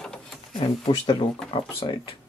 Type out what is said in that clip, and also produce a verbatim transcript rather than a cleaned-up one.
and push the lock upside.